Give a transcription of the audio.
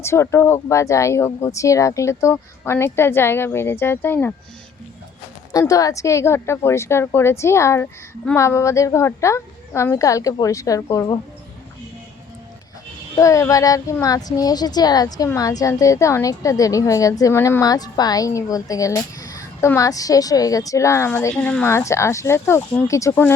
ছোট হোক বা যাই হোক, গুছিয়ে রাখলে তো অনেকটা জায়গা বেড়ে যায়, তাই না? তো আজকে এই ঘরটা পরিষ্কার করেছি, আর মা বাবাদের ঘরটা আমি কালকে পরিষ্কার করব। তো এবারে আর কি মাছ নিয়ে এসেছি, আর আজকে মাছ আনতে যেতে অনেকটা দেরি হয়ে গেছে, মানে মাছ পাইনি বলতে গেলে। তো মাছ শেষ হয়ে গেছিলো, আর আমাদের এখানে মাছ আসলে তো কিছুক্ষণের।